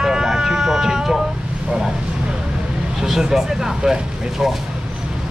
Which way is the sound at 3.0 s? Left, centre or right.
Centre.